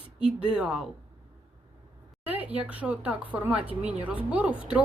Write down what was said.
Ідеал. Це, якщо так, в форматі міні-розбору в трьох.